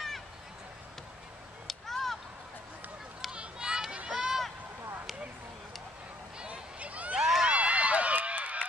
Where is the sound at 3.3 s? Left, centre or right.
Right.